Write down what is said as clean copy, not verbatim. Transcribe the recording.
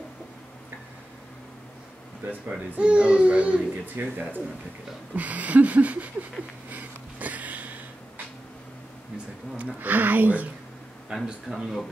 The best part is he knows right when he gets here, Dad's going to pick it up. He's like, oh, I'm not going for it. I'm just coming over.